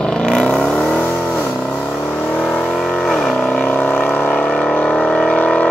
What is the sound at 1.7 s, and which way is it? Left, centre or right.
Vehicle, centre.